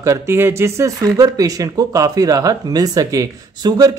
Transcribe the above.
करती है, जिससे शुगर पेशेंट को काफी राहत मिल सके। शुगर।